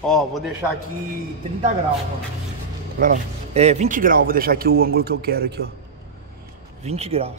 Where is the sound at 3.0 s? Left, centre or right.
Right.